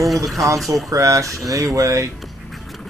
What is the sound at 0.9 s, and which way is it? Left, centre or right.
Speech, right.